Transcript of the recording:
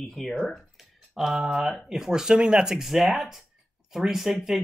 Here. If we're assuming that's exact, 3 sigfig